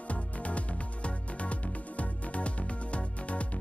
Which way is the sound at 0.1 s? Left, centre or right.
Left.